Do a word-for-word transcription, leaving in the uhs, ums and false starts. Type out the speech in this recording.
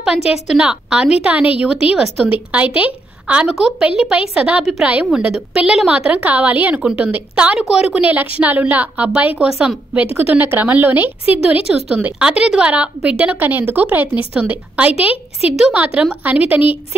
పనిచేస్తున్న అన్విత అనే యువతి వస్తుంది. అయితే ఆమెకు పెళ్లిపై సదాభిప్రాయం ఉండదు. పిల్లలు మాత్రం కావాలి అనుకుంటుంది. తాను కోరుకునే లక్షణాలున్న అబ్బాయి కోసం వెతుకుతున్న క్రమంలోనే సిద్ధుని చూస్తుంది. అతని ద్వారా బిడ్డను కనేందుకు ప్రయత్నిస్తుంది. అయితే సిద్ధు మాత్రం అన్వితని